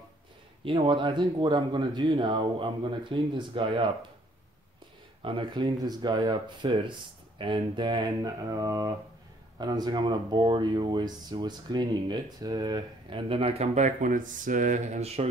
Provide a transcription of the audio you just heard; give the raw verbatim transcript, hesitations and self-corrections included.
You know what, I think what I'm gonna do now, I'm gonna clean this guy up. I'm gonna clean this guy up first, and then uh, I don't think I'm gonna bore you with, with cleaning it. Uh, and then I come back when it's, uh, and show